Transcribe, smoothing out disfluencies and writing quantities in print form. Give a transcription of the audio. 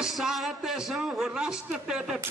शाहतय्सं व राष्ट्रतय्त।